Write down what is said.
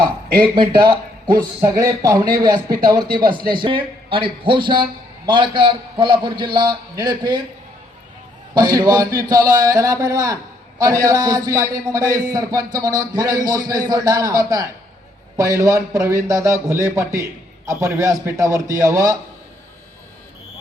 एक मिनिट, सगळे पाहुणे व्यासपीठावरती बसले. आणि भूषण माळकर, कोल्हापूर जिल्हा, निळेफेर अशी कुस्ती चालू आहे. चला पैलवान. आणि या पृथ्वीराज पाटील, कुस्तीमध्ये मुंबई. सरपंच म्हणून धीरज भोसले मनीष शिंदे, बुलढाणा. सर काम पाहत आहे. पैलवान प्रवीण दादा घोले पाटील, आपण व्यासपीठावरती यावं.